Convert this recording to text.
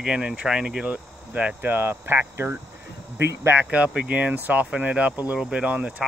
Again, and trying to get that packed dirt beat back up again, soften it up a little bit on the top.